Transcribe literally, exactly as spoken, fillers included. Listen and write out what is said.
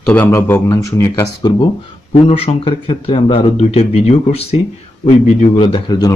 তবে আমরা ভগ্নাংশ নিয়ে কাজ করব। পূর্ণ সংখ্যার ক্ষেত্রে আমরা আরো দুইটা ভিডিও করছি, ওই ভিডিওগুলো দেখার জন্য।